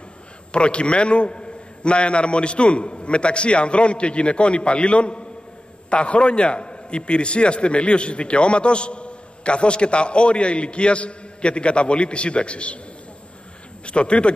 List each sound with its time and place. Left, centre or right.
0.5 s a man's voice: left
13.8 s a man's voice: left